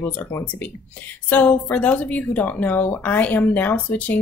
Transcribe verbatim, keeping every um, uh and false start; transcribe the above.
Are going to be. So for those of you who don't know, I am now switching.